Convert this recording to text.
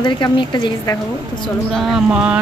তোমাদেরকে আমি একটা জিনিস দেখাবো, তো চলো। আমার।